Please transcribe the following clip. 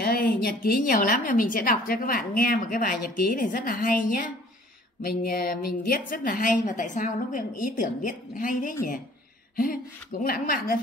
Ơi, nhật ký nhiều lắm nhưng mình sẽ đọc cho các bạn nghe một cái bài nhật ký này rất là hay nhé. Mình viết rất là hay mà tại sao nó có ý tưởng viết hay thế nhỉ? Cũng lãng mạn ra.